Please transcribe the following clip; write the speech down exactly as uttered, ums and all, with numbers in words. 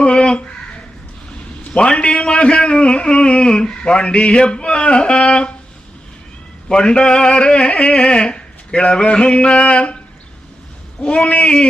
பாண்டி மகன் பாண்டியப்பா பண்டாரே கிழவனும் நான் கூனி.